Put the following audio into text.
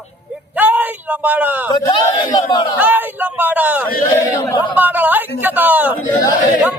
జై లంబాడా, జై లంబాడా, లంబాడాల ఐక్యత.